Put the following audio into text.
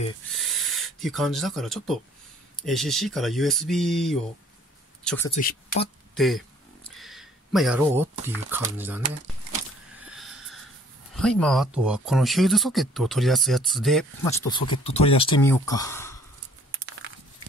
っていう感じだから、ちょっと ACC から USB を直接引っ張って、まあ、やろうっていう感じだね。はい。まあ、あとはこのヒューズソケットを取り出すやつで、まあ、ちょっとソケット取り出してみようか。